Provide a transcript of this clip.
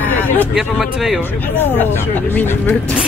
Je hebt er maar twee hoor. Hallo. Mini-mut.